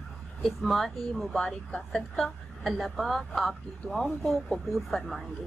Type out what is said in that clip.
इस माह मुबारक का सदका अल्लाह पाक आपकी दुआओं को कबूल फरमाएंगे।